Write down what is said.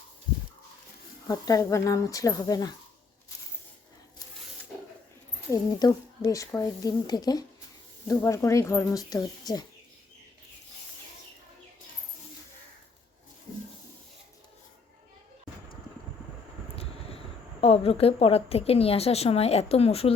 ঘরটা একবার না মুছলে হবে না। এমনিতেও বেশ কয়েকদিন থেকে দুবার করেই ঘর মুছতে হচ্ছে। অভ্রকে পড়ার থেকে নিয়ে আসার সময় এত মুষল।